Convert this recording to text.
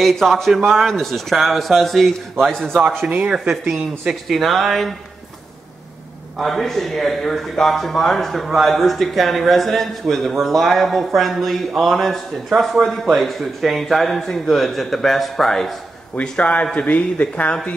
Gates Auction Barn. This is Travis Hussey, licensed auctioneer, 1569. Our mission here at the Aroostook Auction Barn is to provide Aroostook County residents with a reliable, friendly, honest, and trustworthy place to exchange items and goods at the best price. We strive to be the county